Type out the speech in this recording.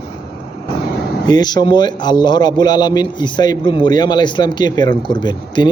এ সময় আল্লাহ রাব্বুল আলামিন ঈসা ইবনু মরিয়াম আলাইহিস সালামকে প্রেরণ করবেন। তিনি